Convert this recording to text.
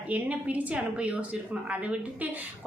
என்னை பிரித்து அனுப்ப யோசிச்சிருக்கணும். அதை விட்டுட்டு.